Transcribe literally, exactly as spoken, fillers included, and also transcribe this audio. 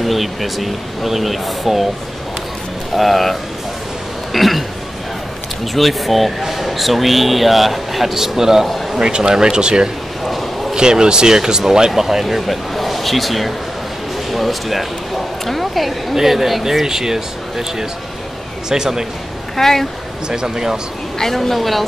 Really busy, really, really full. Uh, it was really full, so we uh, had to split up. Rachel and I. Rachel's here. Can't really see her because of the light behind her, but she's here. Well, let's do that. I'm okay. I'm good, There, there, thanks. There she is. There she is. Say something. Hi. Say something else. I don't know what else.